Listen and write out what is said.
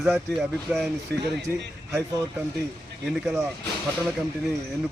Majority అభిప్రాయాన్ని స్వీకరించి high power committee ఎన్నికల పట్టణ కమిటీని.